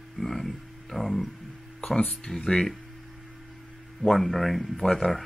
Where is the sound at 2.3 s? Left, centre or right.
Left.